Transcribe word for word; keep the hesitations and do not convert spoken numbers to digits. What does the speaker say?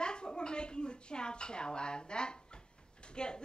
That's what we're making the chow chow out of. That get.